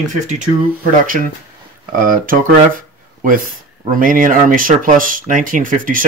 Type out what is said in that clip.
1952 production Tokarev with Romanian Army surplus 1956.